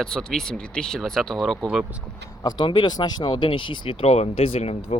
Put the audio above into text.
508 2020 року випуску. Автомобіль оснащено 1,6 літровим дизельним двигуном.